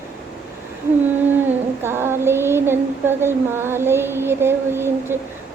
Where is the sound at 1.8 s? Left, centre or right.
Centre.